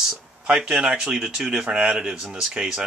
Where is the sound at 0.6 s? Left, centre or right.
Centre.